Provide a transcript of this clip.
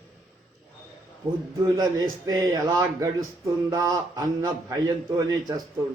పొద్దున లేస్తే ఎలా గడుస్తుందా అన్న భయంతోనే చస్తూ.